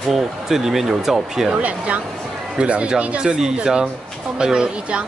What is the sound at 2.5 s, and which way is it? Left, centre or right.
Speech, right.